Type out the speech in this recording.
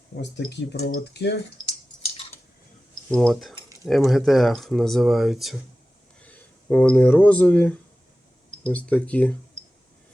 Ось такі проводки. От, МГТФ називаються. Вони розові. Ось такі.